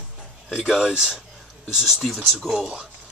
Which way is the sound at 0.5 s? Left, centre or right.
Centre.